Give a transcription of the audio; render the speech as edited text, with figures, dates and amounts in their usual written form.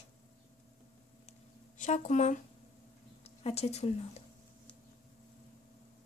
Și acum faceți un nod.